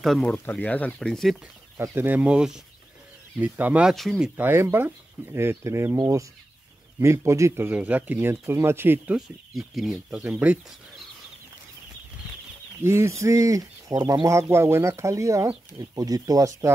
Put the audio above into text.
Mortalidades al principio. Acá tenemos mitad macho y mitad hembra. Tenemos 1000 pollitos, o sea 500 machitos y 500 hembritas. Y si formamos agua de buena calidad, el pollito va a estar.